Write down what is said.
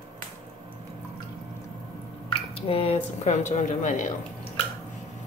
And some crumbs are under my nail.